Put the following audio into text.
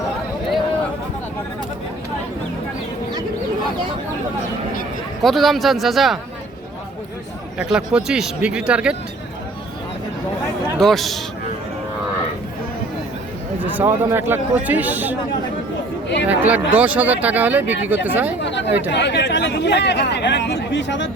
কত দাম চান চাচা? 1,25,000। বিক্রি টার্গেট 10। এই যে চাওয়া দাম 1,25,000, 1,10,000 টাকা হলে বিক্রি করতে চায় এইটা।